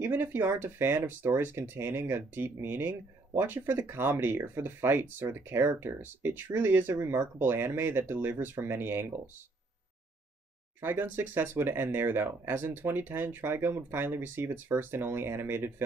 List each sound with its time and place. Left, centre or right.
0.0 s speech: right
10.8 s speech: right